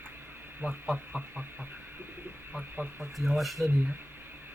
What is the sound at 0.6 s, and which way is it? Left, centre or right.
Speech, right.